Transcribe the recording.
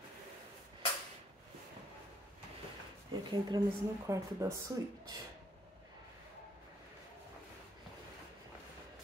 E aqui entramos no quarto da suíte.